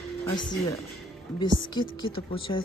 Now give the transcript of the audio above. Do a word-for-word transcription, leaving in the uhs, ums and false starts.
А если без скидки, то получается.